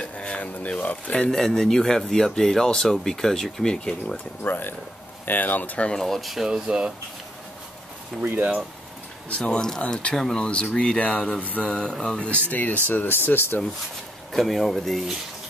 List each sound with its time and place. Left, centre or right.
0.0 s a sound: centre
1.3 s speech: centre
4.4 s speech: left
5.9 s speech: centre
6.4 s speech: centre
8.2 s speech: right
9.3 s speech: centre; by 13.6 s left
14.3 s speech: centre